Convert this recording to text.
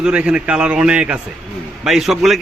এখানে কালার অনেক আছে ভাই, সবগুলো।